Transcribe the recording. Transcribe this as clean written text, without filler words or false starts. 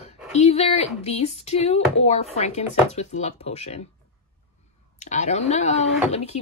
Either these two or Frankincense with Love Potion. I don't know. Let me keep